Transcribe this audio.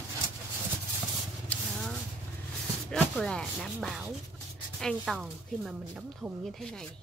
Đó. Rất là đảm bảo an toàn khi mà mình đóng thùng như thế này.